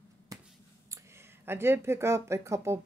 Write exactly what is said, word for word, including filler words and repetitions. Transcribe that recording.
I did pick up a couple.